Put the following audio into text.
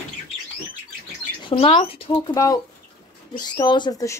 So now to talk about the stars of the show.